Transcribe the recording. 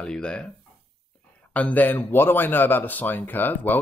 There. And then what do I know about the sine curve? Well,